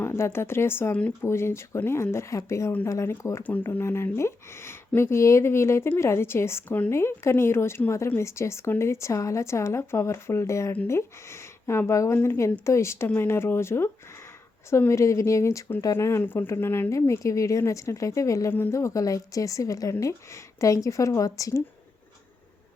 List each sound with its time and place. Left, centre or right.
0.0 s a sound: left
0.3 s speech: left
3.4 s speech: left
3.8 s speech: left
6.7 s speech: left
6.9 s speech: left
12.1 s speech: left
12.4 s a woman's voice: left
16.2 s speech: left
16.9 s a woman's voice: left